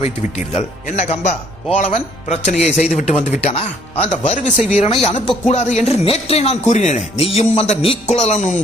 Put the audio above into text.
வைத்து விட்டீர்கள். என்ன கம்பா, போலவன் பிரச்சனையை செய்துவிட்டு வந்து விட்டானா? அந்த வருவிசை வீரனை அனுப்பக்கூடாது என்று நேற்றே நான் கூறினேனே. நீயும் அந்த நீக்குழலனும்